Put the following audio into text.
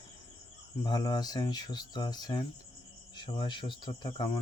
ভালো আছেন, সুস্থ আছেন। সবাই সুস্থতা কামনা।